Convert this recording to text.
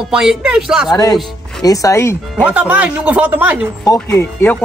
Companheiro, deixa lascou. Isso aí. Volta mais nunca, volta mais nunca. Porque eu.